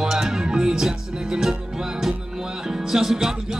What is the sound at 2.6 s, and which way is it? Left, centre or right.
Music, centre.